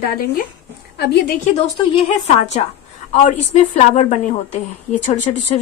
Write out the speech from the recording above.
डालेंगे। अब ये देखिए दोस्तों, ये है साचा और इसमें फ्लावर बने होते हैं। ये छोटे छोटे।